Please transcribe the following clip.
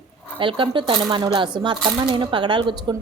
Welcome to తను మనులాసు. మా అత్తమ్మ నేను పగడాలు గుచ్చుకుంటూ.